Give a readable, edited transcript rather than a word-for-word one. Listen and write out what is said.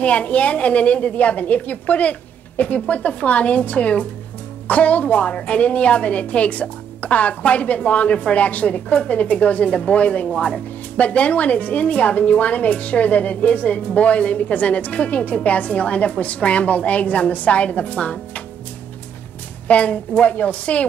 Pan in and then into the oven. If you put the flan into cold water and in the oven, it takes quite a bit longer for it actually to cook than if it goes into boiling water. But then when it's in the oven, you want to make sure that it isn't boiling, because then it's cooking too fast and you'll end up with scrambled eggs on the side of the flan. And what you'll see